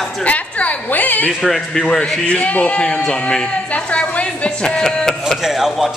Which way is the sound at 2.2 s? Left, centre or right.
Left.